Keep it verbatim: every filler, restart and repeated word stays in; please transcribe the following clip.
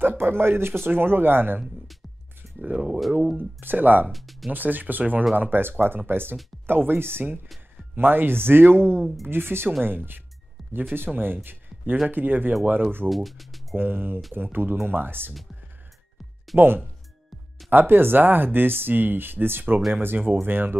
A maioria das pessoas vão jogar, né? Eu, eu sei lá, não sei se as pessoas vão jogar no P S quatro, no P S cinco, talvez sim, mas eu dificilmente, dificilmente. E eu já queria ver agora o jogo com, com tudo no máximo. Bom, apesar desses, desses problemas envolvendo